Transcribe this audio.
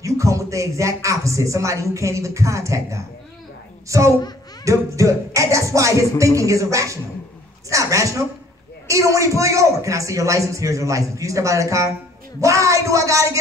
You come with the exact opposite. Somebody who can't even contact God. So, and that's why his thinking is irrational. It's not rational. Even when he pull you over, can I see your license? Here's your license. Can you step out of the car? Why do I gotta get